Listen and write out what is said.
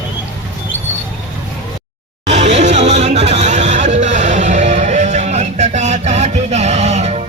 దేశమంతటా చాటుదా. దేశమంతటా చాటుదా.